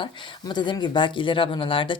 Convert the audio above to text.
Ama dediğim gibi belki ileri abonelerde.